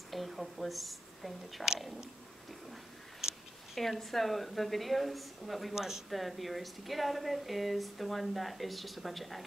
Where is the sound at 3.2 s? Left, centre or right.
Centre.